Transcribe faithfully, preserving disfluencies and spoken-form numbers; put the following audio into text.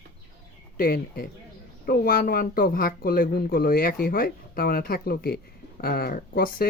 Ten এ। তো one one তো ভাগ করলে গুণ করলে একই হয়, তার মানে থাকলো কি কসেক।